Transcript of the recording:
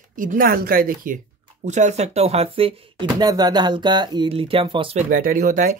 इतना हल्का है, देखिए उछाल सकता हूँ हाथ से, इतना ज़्यादा हल्का ये lithium phosphate battery होता है।